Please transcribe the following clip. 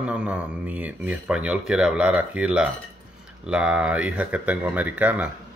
No, no, ni español quiere hablar aquí la hija que tengo americana.